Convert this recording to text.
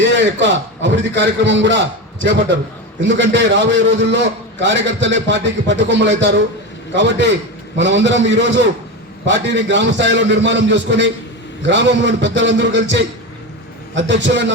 ఏ యొక్క అభివృద్ధి కార్యక్రమం కూడా చేపట్టారు. ఎందుకంటే రాబోయే రోజుల్లో కార్యకర్తలే పార్టీకి పట్టుకొమ్మలవుతారు. కాబట్టి మనమందరం ఈరోజు పార్టీని గ్రామ స్థాయిలో నిర్మాణం చేసుకుని గ్రామంలోని పెద్దలందరూ కలిసి అధ్యక్షులను.